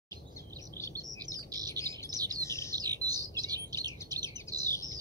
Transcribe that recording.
(no speech)